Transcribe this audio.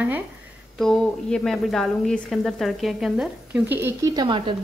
है। तो ये मैं अभी डालूंगी इसके अंदर, तड़के के अंदर, क्योंकि एक ही टमाटर।